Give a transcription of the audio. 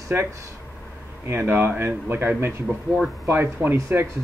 And like I mentioned before, 526 is